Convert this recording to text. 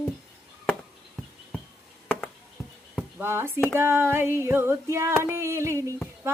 వాసిగా Ayodhya నేలిని.